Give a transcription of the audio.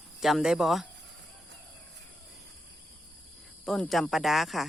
จำได้บ่ ต้นจำปาดาค่ะ